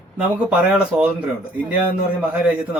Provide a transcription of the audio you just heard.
നമുക്ക് പറയാനുള്ള സ്വാതന്ത്ര്യമുണ്ട്. ഇന്ത്യ എന്ന് പറഞ്ഞ മഹാരാജ്യത്ത്.